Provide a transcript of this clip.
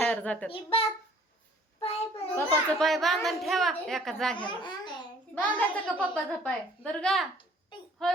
बाहेर जातात. पप्पाचं पाय बांधून ठेवा एका जागेला. बांधायचं का पप्पाचा पाय दुर्गा? होय.